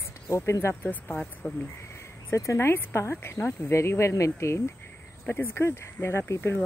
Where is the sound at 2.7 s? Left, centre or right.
Left.